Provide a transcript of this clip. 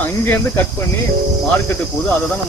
அங்கேருந்து கட் பண்ணி மார்க்கெட்டுக்கு போகுது. அதை தான்.